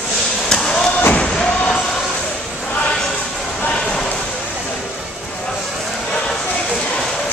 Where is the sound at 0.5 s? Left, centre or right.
Centre.